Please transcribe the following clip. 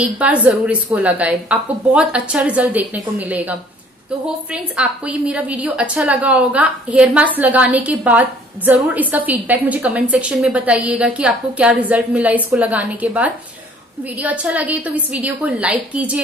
एक बार जरूर इसको लगाए, आपको बहुत अच्छा रिजल्ट देखने को मिलेगा। तो होप फ्रेंड्स आपको ये मेरा वीडियो अच्छा लगा होगा। हेयर मास्क लगाने के बाद जरूर इसका फीडबैक मुझे कमेंट सेक्शन में बताइएगा कि आपको क्या रिजल्ट मिला इसको लगाने के बाद। वीडियो अच्छा लगे तो इस वीडियो को लाइक कीजिए।